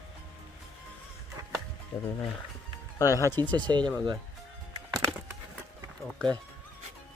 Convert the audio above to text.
Con này 29cc nha mọi người. Ok.